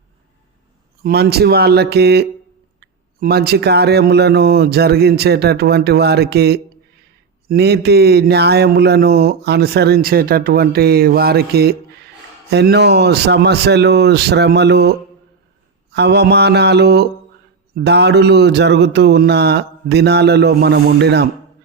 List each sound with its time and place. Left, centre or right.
1.0 s a man's voice: right